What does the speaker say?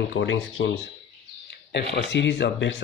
Coding schemes. If a series of bits